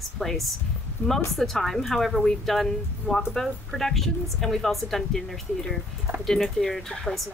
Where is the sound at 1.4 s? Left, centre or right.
Centre.